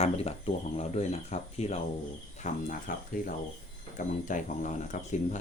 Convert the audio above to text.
การปฏิบัติตัวของเราด้วยนะครับ ที่เราทำนะครับที่เรากำลังใจของเรานะครับศีล